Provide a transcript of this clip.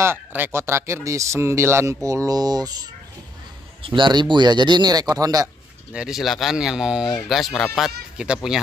Rekor terakhir di 99.000 ya. Jadi ini rekor Honda. Jadi silakan yang mau gas merapat, kita punya.